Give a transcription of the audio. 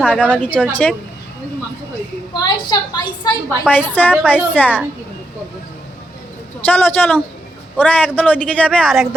ভাগাভাগি চলছে। পয়সা পয়সা। চলো চলো, ওরা একদল ওইদিকে যাবে আর একদল।